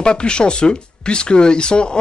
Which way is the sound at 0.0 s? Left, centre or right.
Left.